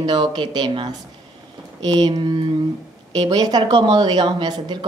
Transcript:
Qué temas. Voy a estar cómodo, digamos, me voy a sentir